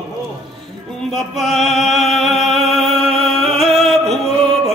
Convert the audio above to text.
બાપા ભુવો.